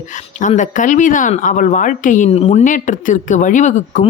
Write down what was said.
அந்த கல்விதான் அவள் வாழ்க்கையின் முன்னேற்றத்திற்கு வழிவகுக்கும்.